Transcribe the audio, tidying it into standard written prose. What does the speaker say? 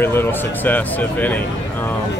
Little success, if any.